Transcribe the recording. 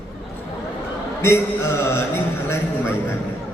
นี่คือครั้งแรกที่คุณมา Impact เนี่ย